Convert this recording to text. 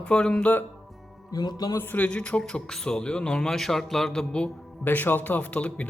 Akvaryumda yumurtlama süreci çok çok kısa oluyor. Normal şartlarda bu 5-6 haftalık bir